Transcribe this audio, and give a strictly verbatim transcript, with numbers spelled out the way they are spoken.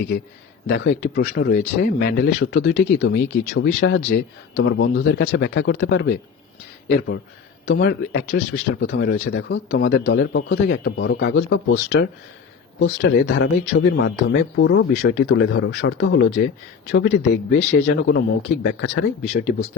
দিকে দেখো একটি প্রশ্ন রয়েছে, ম্যান্ডেলের সূত্র দুইটি কি তুমি কি ছবির সাহায্যে তোমার বন্ধুদের কাছে ব্যাখ্যা করতে পারবে? এরপর তোমার একচল্লিশ পৃষ্ঠার প্রথমে রয়েছে, দেখো তোমাদের দলের পক্ষ থেকে একটা বড় কাগজ বা পোস্টার পোস্টারে ধারাবাহিক ছবির মাধ্যমে পুরো বিষয়টি তুলে ধরো। শর্ত হলো যে ছবিটি দেখবে সে যেন কোনো মৌখিক ব্যাখ্যা ছাড়াই বিষয়টি বুঝতে।